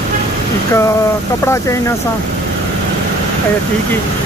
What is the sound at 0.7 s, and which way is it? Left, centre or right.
Speech, centre.